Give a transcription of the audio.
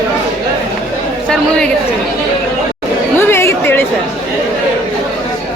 Sir, movie ಹೇಗಿತ್ತು? Movie ಹೇಗಿತ್ತು ಹೇಳಿ ಸರ್.